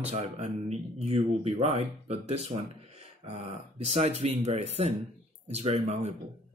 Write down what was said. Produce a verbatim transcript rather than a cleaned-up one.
Type, and you will be right, but this one, uh, besides being very thin, is very malleable.